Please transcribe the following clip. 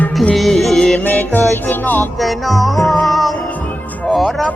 พี่ไม่เคยคิดนอกใจน้อง ขอรับ